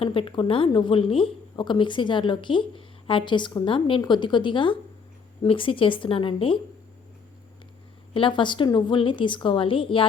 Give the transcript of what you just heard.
పక్కన పెట్టుకున్న నువ్వుల్ని ఒక మిక్సీ జార్లోకి యాడ్ చేసుకుందాం. నేను కొద్ది కొద్దిగా మిక్సీ చేస్తున్నానండి. ఇలా ఫస్ట్ నువ్వుల్ని తీసుకోవాలి.